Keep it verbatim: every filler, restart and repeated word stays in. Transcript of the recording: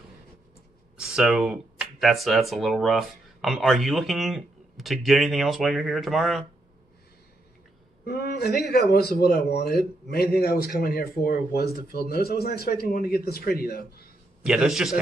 So that's that's a little rough. Um, are you looking to get anything else while you're here tomorrow? Mm, I think I got most of what I wanted. Main thing I was coming here for was the field notes. I was not expecting one to get this pretty, though. Yeah, those just